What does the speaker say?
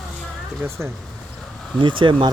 ঠিক আছে? নিচে।